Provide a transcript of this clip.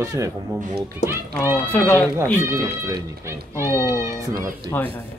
しない、このまま戻ってくる。ああ、それがいい次のプレーにこうつながっていく。はいはい。